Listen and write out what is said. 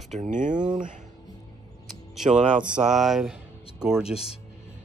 Afternoon, chilling outside. It's gorgeous.